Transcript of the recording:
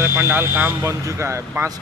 पंडाल काम बन चुका है, बांस।